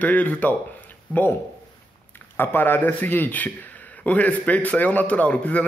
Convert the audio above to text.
Eles e tal. Bom, a parada é a seguinte: o respeito, isso aí é o natural, não precisa.